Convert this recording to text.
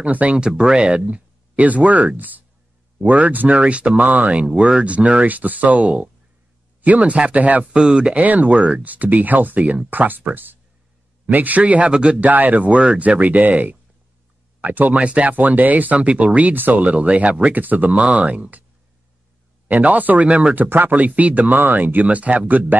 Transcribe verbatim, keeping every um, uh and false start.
Thing to bread is words. Words nourish the mind. Words nourish the soul. Humans have to have food and words to be healthy and prosperous. Make sure you have a good diet of words every day. I told my staff one day, some people read so little they have rickets of the mind. And also remember, to properly feed the mind, you must have good